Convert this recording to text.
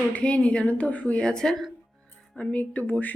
উঠেই নি জানো তো, শুয়ে আছে। আমি একটু বসে।